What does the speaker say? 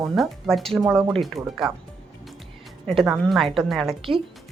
3 വറ്റൽമുളകും കൂടി ഇട്ട് കൊടുക്കാം. എന്നിട്ട് നന്നായിട്ടൊന്ന് ഇളക്കി.